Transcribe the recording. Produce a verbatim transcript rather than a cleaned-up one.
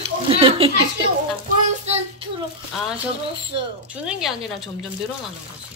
엄마 팔십오 퍼센트로 아, 저 줄었어요. 주는 게 아니라 점점 늘어나는 거지.